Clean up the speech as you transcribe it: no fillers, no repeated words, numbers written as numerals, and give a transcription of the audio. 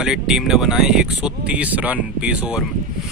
वाली टीम ने बनाए 130 रन 20 ओवर में।